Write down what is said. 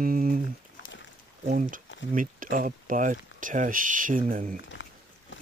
Und Mitarbeiterchinnen.